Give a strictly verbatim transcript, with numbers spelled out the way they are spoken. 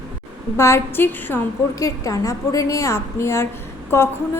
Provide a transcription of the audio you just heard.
বাহ্যিক সম্পর্কের টানাপোড়েনে আপনি আর কখনো।